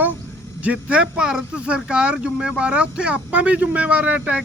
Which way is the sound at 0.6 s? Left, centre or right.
Centre.